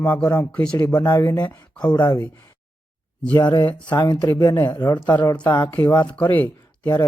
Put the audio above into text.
ગરમ ખીચડી બનાવીને ખવડાવી. જ્યારે સાવિત્રીબેને રડતા રડતા આખી વાત કરી ત્યારે.